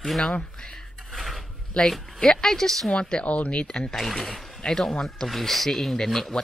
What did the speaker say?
You know, like, yeah, I just want it all neat and tidy. I don't want to be seeing what.